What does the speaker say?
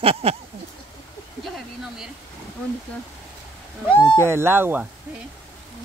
Ya se vino, mire. ¿Dónde está? ¿Qué? El agua. Sí.